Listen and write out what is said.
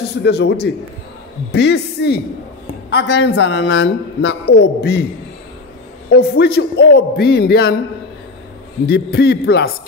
Isusu ndezvokuti BC akaenzana nani? NaOB, of which OB ndiani? Ndi P plus.